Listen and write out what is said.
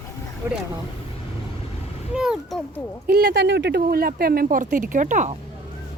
ഇവിടെയാണോ? ഇല്ല, തന്നെ വിട്ടിട്ട് പോവില്ല. അപ്പയും അമ്മയും പുറത്തിരിക്കും കേട്ടോ.